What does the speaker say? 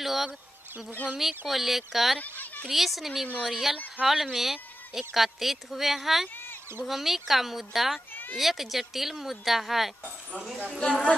लोग भूमि को लेकर कृष्ण मेमोरियल हॉल में एकत्रित हुए हैं। भूमि का मुद्दा एक जटिल मुद्दा है। इनको।